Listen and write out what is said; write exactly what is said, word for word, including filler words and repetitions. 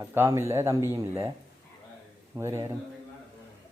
அக்காவும் இல்லை, தம்பியும் இல்லை, வேறு யாரும்.